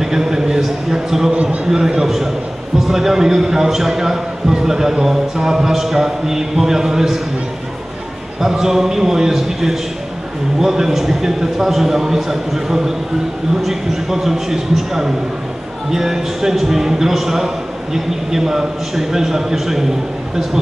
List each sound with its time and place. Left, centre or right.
0.0 s a man's voice: centre
1.3 s a man's voice: right
1.7 s a man's voice: centre
8.4 s a man's voice: centre